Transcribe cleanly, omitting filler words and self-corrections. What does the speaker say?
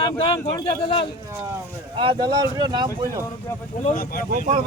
ગામ કોણ છે દલાલ? આ દલાલ રહ્યો, નામ બોલો. ગોપાલ.